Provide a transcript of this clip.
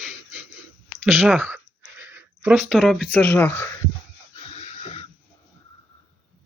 Жах. Просто робиться жах.